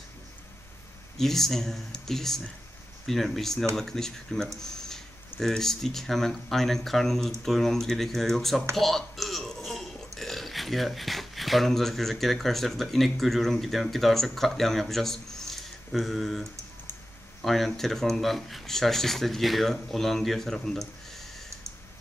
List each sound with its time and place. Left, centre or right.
1.1 s speech: centre
8.7 s a sound: centre
10.1 s speech: centre